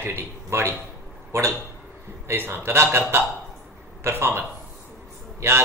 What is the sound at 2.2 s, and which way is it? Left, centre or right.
Speech, right.